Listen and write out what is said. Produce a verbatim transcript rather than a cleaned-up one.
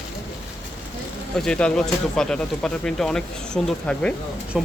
ওই যে এটা আসবে হচ্ছে দোপাট্টাটা, দোপাট্টার প্রিন্টটা অনেক সুন্দর থাকবে।